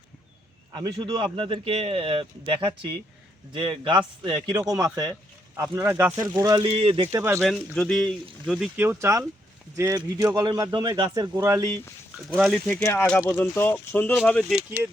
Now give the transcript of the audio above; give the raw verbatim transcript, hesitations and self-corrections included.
আমি শুধু আপনাদেরকে আহ, দেখাচ্ছি যে গাছ আহ, কীরকম আছে। আপনারা গাছের গোড়ালি দেখতে পারবেন। যদি যদি কেউ চান যে ভিডিও কলের মাধ্যমে গাছের গোড়ালি গোড়ালি থেকে আগা পর্যন্ত সুন্দরভাবে দেখিয়ে।